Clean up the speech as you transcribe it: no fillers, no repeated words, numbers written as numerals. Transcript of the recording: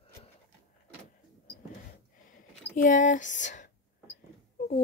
Yes.